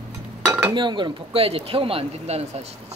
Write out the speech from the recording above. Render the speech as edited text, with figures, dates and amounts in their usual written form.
분명한 거는 볶아야지 태우면 안 된다는 사실이지.